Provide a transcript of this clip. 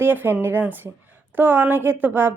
দিয়ে ফেন্নি রাঁধছি। তো অনেকে তো।